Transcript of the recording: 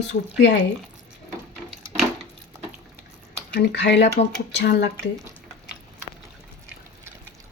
सोपी आहे आणि खायला पण खूप छान लागते.